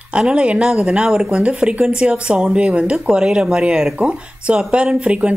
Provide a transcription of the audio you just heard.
அதனால் என்ன ஆகுதுன்னா அவருக்கு வந்து frequency of sound wave வந்து குறையிற மாதிரியா இருக்கும். So apparent frequency.